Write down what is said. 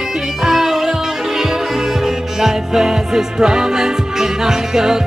It out on you. Life has its problems and I got.